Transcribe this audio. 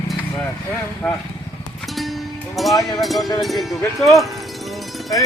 হ্যাঁ, সবাই এবার জোর দেবেন কিন্তু, বুঝছো?